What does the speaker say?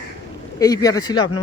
এই পেয়ারটা ছিল আপনার।